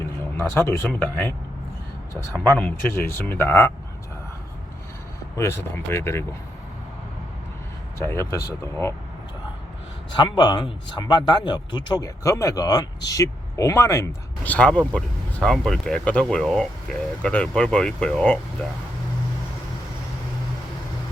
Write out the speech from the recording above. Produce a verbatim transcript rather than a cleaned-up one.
나사도 있습니다. 자, 삼 반은 묻혀져 있습니다. 자, 위에서도 한번 보여드리고, 자, 옆에서도. 자, 삼 번 삼 반 단엽 두 촉에 금액은 십오만 원입니다. 사 번 뿌리, 사 번 뿌리 깨끗하고요. 깨끗하게 벌벌 있고요. 자.